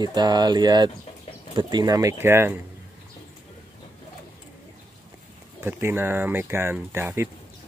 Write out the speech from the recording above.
Kita lihat betina Megan. Betina Megan David.